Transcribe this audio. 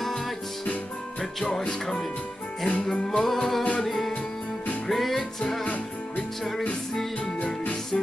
Night, but joy is coming in the morning. Greater, greater is He that is.